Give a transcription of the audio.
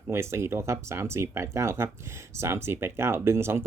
หน่วย 4 ตัวครับ 3 4 8 9 ครับ 3 4 8 9 ดึง 2 ตัว